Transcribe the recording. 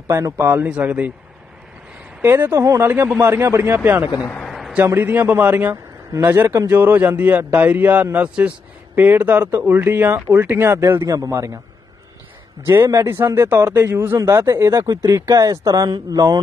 آپاں ایہنوں پال نہیں سکدے۔ ایہدے توں ہون والیاں بیماریاں بڑیاں بھیانک نیں۔ چمڑی دیاں بیماریاں، نظر کمزور ہو جاندی ہے، ڈائریا، نرسز، پیٹ درد، الٹیاں، دل دیاں بیماریاں۔ جے میڈیسن دے طور تے یوز ہوندا تے ایہدا کوئی طریقہ اس طرح لاؤن۔